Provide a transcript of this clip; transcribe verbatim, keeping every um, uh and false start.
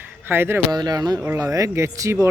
ഹൈദരാബാദിലാണ് ഉള്ളത്. ഗച്ചിബോളി.